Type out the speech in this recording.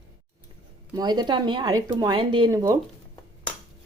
ময়দাটা আমি আরেকটু ময়ান দিয়ে নেব।